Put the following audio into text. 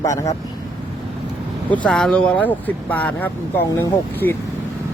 บาทนะครับ พุทราโล160 บาทนะครับกล่องหนึ่ง6 ขีด